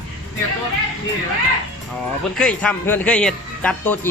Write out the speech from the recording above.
เนี่ยโต๊ะที่ อ๋อเพิ่นเคยทำเพิ่นเคยเฮ็ดจัดโต๊ะจี